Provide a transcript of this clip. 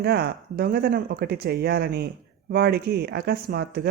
దొంగతనం ఒకటి చెయ్యాలని వాడికి అకస్మాత్తుగా.